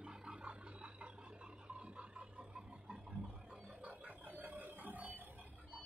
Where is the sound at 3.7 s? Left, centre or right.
Right.